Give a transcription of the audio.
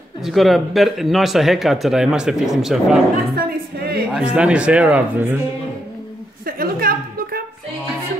He's got a better, nicer haircut today. Must have fixed himself up. He's done his hair. He's done his hair up. You know? So, look up, look up.